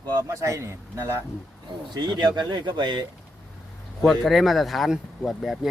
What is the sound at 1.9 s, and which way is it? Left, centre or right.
Speech, right.